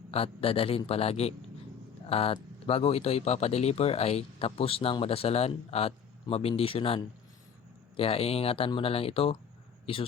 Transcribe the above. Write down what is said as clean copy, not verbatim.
At dadalhin palagi. At bago ito ipapadeliver ay tapos ng madasalan at mabendisyonan. Kaya iingatan mo na lang ito.